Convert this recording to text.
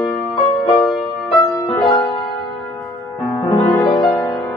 (no speech)